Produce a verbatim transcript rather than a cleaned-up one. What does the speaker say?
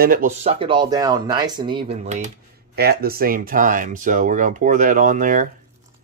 And it will suck it all down nice and evenly at the same time. So we're gonna pour that on there.